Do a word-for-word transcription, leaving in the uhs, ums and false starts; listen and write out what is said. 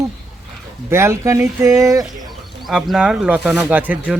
ব্যালকনিতে আপনার লতানো গাছের জন্য।